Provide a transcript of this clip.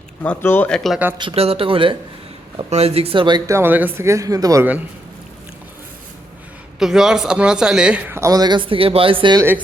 মাত্র 1,68,000 টাকা হলে আপনারা এই জিক্সার বাইকটা আমাদের কাছ থেকে নিতে পারবেন। তো ভিউয়ার্স, আপনারা চাইলে আমাদের কাছ থেকে বাই সেল।